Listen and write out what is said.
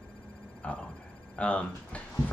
Oh, okay.